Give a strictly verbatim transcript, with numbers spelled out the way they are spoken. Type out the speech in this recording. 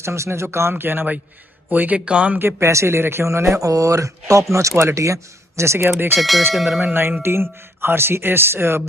Customs ने जो काम किया ना भाई, वो एक एक काम के पैसे ले रखे हैं उन्होंने और top notch quality है। जैसे कि आप देख सकते हो इसके अंदर में nineteen R C S.